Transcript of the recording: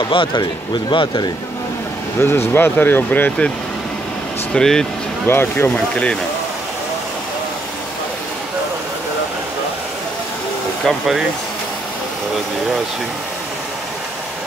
Battery, with battery. This is battery operated street vacuum and cleaner. The company Radiasi.